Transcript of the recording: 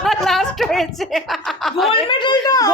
Last হয়েছে। Gold মেডেলটা।